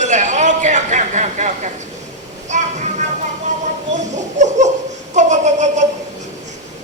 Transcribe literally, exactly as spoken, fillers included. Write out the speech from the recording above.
Okay okay okay okay okay.